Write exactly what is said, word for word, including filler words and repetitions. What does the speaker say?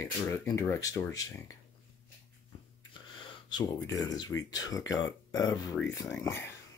Or an indirect storage tank. So what we did is we took out everything.